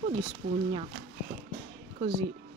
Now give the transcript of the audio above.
Po' di spugna, così.